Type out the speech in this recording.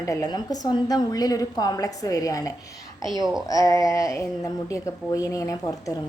ഉണ്ടല്ലോ, നമുക്ക് സ്വന്തം ഉള്ളിലൊരു കോംപ്ലക്സ് വരികയാണ്. അയ്യോ, എന്താ മുടിയൊക്കെ പോയി, ഇനി ഇങ്ങനെ പുറത്തിറങ്ങും.